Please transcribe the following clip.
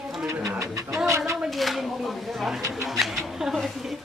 แล้วมันต้องไปยืนริมปิ่นด้วยวะ